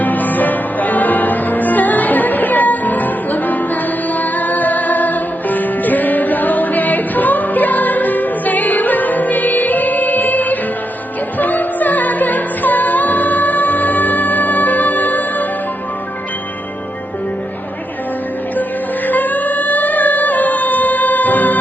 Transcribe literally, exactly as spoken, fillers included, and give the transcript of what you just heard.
เธอหยุดยั้งวันเวลา แค่เราได้พบกันในวันนี้ แค่พบเจอกับเธอ